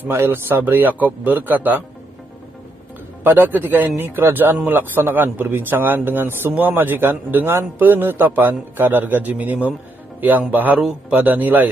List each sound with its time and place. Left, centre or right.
0.1 s a man's voice: right
3.3 s a man's voice: right